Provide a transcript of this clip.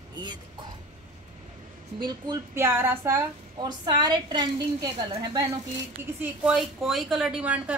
ये देखो बिल्कुल प्यारा सा, और सारे ट्रेंडिंग के कलर हैं बहनों की। किसी कोई कोई कलर डिमांड कर।